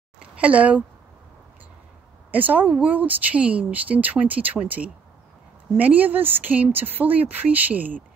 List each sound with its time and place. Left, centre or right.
0.2 s speech: centre
2.3 s speech: right